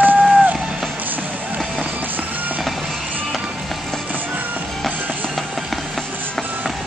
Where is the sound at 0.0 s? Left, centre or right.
Right.